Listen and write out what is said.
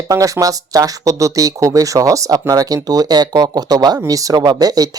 পাঙ্গাস মাছ চাষ পদ্ধতি খুবই সহজ। আপনারা কিন্তু একক অথবা মিশ্রভাবে এই